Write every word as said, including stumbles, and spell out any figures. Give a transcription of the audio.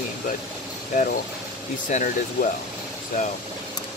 But that'll be centered as well. So.